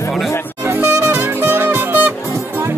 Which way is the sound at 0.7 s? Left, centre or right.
Right.